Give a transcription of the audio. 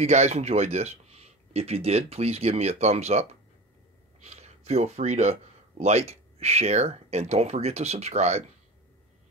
You guys enjoyed this. If you did, please give me a thumbs up. Feel free to like, share, and don't forget to subscribe.